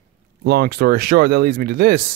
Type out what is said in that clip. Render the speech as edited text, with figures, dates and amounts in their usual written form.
Long story short, that leads me to this.